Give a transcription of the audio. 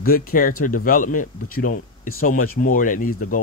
Good character development, but you don't, it's so much more that needs to go